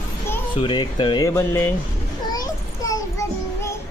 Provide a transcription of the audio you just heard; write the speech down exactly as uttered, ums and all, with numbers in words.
सुरेख तळे बनले.